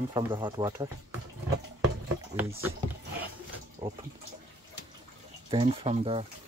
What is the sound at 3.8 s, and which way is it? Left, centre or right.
Speech, centre.